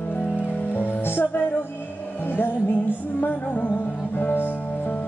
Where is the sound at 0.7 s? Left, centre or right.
Left.